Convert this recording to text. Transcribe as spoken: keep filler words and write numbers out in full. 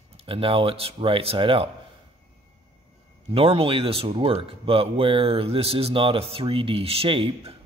And now it's right side out. Normally this would work, but where this is not a three D shape,